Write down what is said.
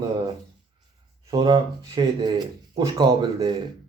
Sonra şeydir, quş qabildir.